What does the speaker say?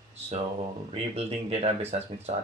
So rebuilding database has been started.